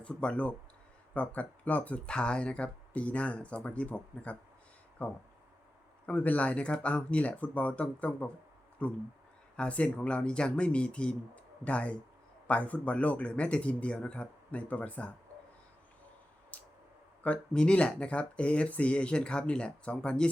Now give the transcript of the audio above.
ฟุตบอลโลก รอบสุดท้ายนะครับ ปีหน้า 2026 นะครับ ก็ ไม่เป็นไรนะครับ เอานี่แหละฟุตบอลต้องบอกกลุ่มอาเซียนของเรานี่ยังไม่มีทีมใดไปฟุตบอลโลกเลยแม้แต่ทีมเดียวนะครับ ในประวัติศาสตร์ ก็มีนี่แหละนะครับ AFC Asian Cup นี่แหละ